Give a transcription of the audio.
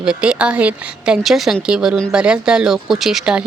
देवते आहेत. त्यांच्या संख्येवरून बऱ्याचदा लोक कुचेष्टाही.